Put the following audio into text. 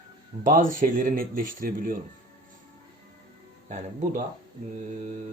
Bazı şeyleri netleştirebiliyorum. Yani bu da